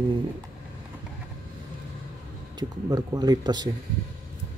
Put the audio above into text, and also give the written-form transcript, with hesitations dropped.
Cukup berkualitas ya.